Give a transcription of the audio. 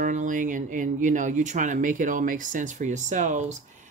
Journaling and you know, you're trying to make it all make sense for yourselves.